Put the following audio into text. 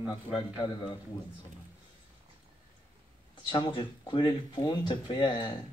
Naturalità della natura, insomma. Diciamo che quello è il punto e poi è.